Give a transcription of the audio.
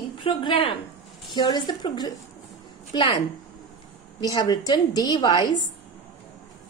Program. Here is the plan. We have written day wise.